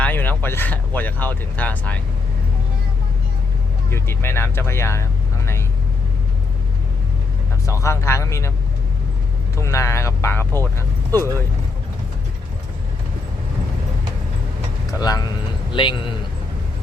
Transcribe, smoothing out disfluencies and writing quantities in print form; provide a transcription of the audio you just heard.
อยู่นะกว่าจะเข้าถึงท่าทราย อยู่ติดแม่น้ำเจ้าพระยาครับข้างใน ครับสองข้างทางก็มีนะ ทุ่งนากับป่าข้าวโพดครับเอ้ย กำลังเร่ง